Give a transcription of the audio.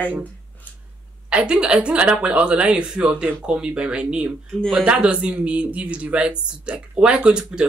I think at that point I was allowing a few of them call me by my name, but that doesn't mean give you the right to, like, why can't you put your